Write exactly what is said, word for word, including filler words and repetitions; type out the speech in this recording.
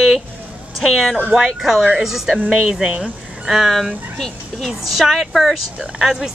Tan, white color is just amazing. Um, he, he's shy at first, as we